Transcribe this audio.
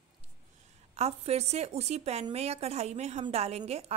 अब फिर से उसी पैन में या कढ़ाई में हम डालेंगे।